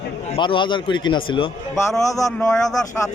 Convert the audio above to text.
12,000 করে কিনা ছিল। 12,000, 9,000, 7।